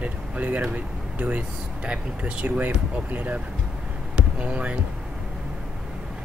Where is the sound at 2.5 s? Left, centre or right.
Right.